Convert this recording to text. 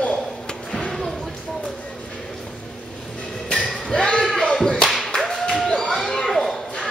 There you go, baby. Keep your eye on the ball.